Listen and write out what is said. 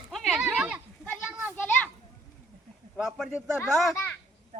લે, કરિયાણું આવશે, લે. વાપરજે તાર જા.